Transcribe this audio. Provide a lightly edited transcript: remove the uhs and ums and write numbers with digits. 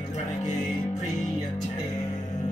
Renegade Privateer.